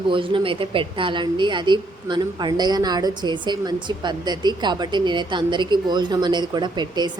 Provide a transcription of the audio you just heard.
భోజనం అయితే పెట్టాలండి. అది మనం పండగ నాడు చేసే మంచి పద్ధతి కాబట్టి నేనైతే అందరికీ భోజనం అనేది కూడా పెట్టేసాను.